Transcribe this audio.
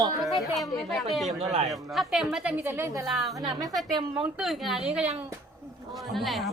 ไม่ค่อยเต็มไม่ค่อยเต็ม เต็มเท่าไหร่ ถ้าเต็มมันจะมีแต่เรื่องแต่ราวขนาดไม่ค่อยเต็มมองตื่นขนาดนี้ก็ยัง โอ้นั่นแหละ